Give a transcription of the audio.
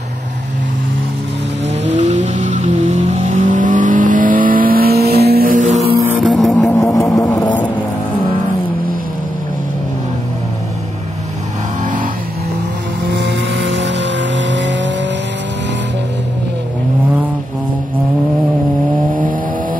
(no speech)